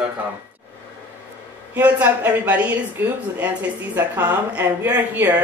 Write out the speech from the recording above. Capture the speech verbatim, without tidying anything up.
Dot com. Hey, what's up, everybody? It is Goobs with anti steez dot com, and we are here.